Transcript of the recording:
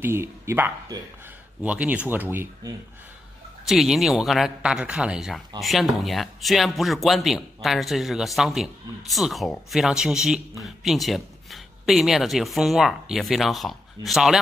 抵一半。对，我给你出个主意。这个银锭我刚才大致看了一下，宣统年虽然不是官锭，但是这是个商锭，字口非常清晰，并且背面的这个蜂窝也非常好，少量。